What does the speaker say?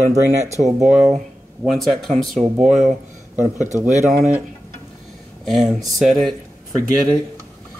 I'm going to bring that to a boil. Once that comes to a boil, I'm going to put the lid on it and set it, forget it.